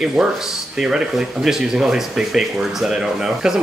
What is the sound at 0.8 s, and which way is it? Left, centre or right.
Speech, centre.